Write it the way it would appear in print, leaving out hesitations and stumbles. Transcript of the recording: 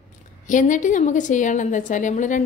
എന്നിട്ട് നമുക്ക് ചെയ്യാനുള്ളത് എന്താ വെച്ചാൽ നമ്മൾ